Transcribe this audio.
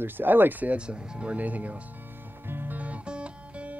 I like sad songs more than anything else.